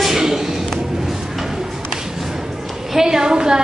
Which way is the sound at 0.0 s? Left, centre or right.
Centre.